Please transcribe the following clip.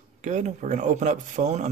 Good. We're going to open up Phone.